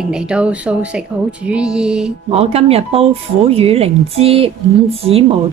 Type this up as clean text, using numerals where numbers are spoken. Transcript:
嚟到素食好主意，我今日煲腐乳靈芝五指毛。